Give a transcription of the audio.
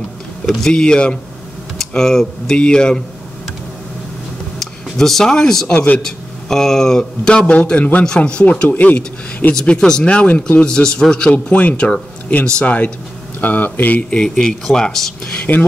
The size of it doubled and went from 4 to 8. It's because now includes this virtual pointer inside a class. And